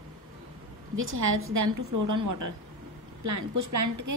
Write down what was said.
Which helps them to float on water. Plant, कुछ plant के।